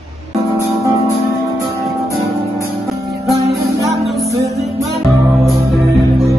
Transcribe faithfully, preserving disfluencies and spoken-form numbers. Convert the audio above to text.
(no speech)